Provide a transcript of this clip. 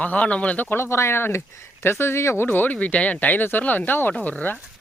ஆஹா, நம்மளை ஏதோ கொல்ல போகிறான். திசைக்க கூட்டு ஓடி போயிட்டேன். டைனோசர்லாம் வந்தால் ஓட்ட விட்றா.